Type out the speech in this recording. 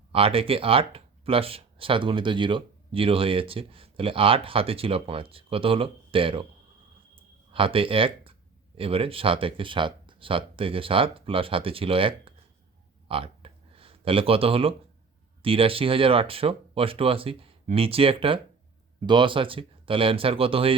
8 একে 8 প্লাস 7 গুণিত 0 0 হয়ে যাচ্ছে। তাহলে 8 হাতে ছিল 5, কত হলো? 13, হাতে 1, এবারে 7 একে 7, 7 থেকে 7 প্লাস হাতে ছিল 1, 8, তাহলে কত হলো? 83,888। নিচে একটা 10 আছে, তাহলে অ্যান্সার কত হয়ে